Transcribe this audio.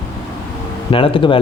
நிலத்துக்கு.